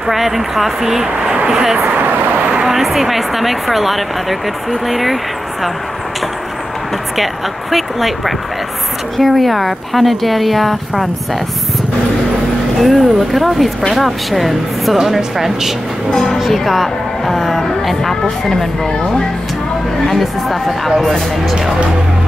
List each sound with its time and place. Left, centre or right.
0.0 s speech: centre
1.1 s vehicle: right
1.5 s speech: centre
2.0 s vehicle: right
2.7 s speech: centre
7.7 s speech: centre
12.8 s speech: centre
16.1 s speech: centre
16.3 s music: centre
18.4 s speech: centre
20.1 s speech: centre